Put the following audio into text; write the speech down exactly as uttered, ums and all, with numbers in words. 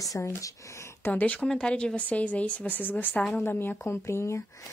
Então, deixa o comentário de vocês aí se vocês gostaram da minha comprinha.